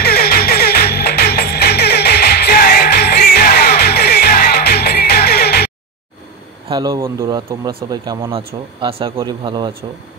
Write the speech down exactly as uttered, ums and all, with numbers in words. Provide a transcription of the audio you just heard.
Hello বন্ধুরা, তোমরা সবাই কেমন আছো? আশা করি ভালো আছো।